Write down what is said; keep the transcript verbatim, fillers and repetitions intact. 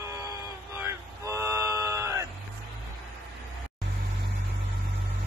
My foot!